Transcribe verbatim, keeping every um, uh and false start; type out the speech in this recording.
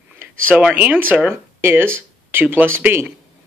So our answer is two plus b.